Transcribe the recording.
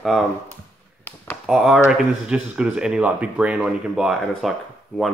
I reckon this is just as good as any like big brand one you can buy, and it's like 1